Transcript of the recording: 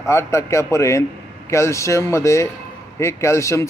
8% कॅल्शियममध्ये हे कॅल्शियम.